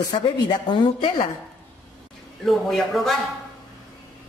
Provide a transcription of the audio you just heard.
Bebida con Nutella. Lo voy a probar.